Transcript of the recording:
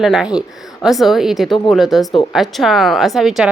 नाही, असं इथे तो बोलत असतो. अच्छा, असा विचार.